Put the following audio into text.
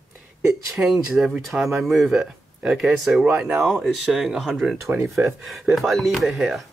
It changes every time I move it. Okay, so right now it's showing 125th. But if I leave it here,